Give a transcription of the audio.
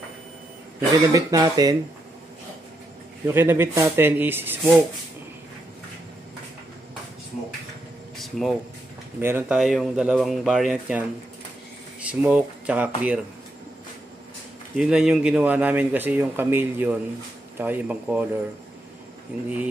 Yung kinabit natin is smoke. Smoke. Smoke. Meron tayong dalawang variant yan. Smoke tsaka clear. Yun lang yung ginawa namin kasi yung chameleon tsaka yung ibang color. Hindi.